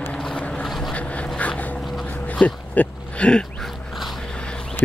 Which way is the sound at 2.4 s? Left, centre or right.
Left.